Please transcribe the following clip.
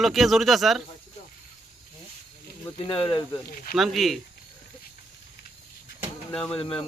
কে জড়িত স্যার? মতিনগর একজন। নাম কি? নাম হলো।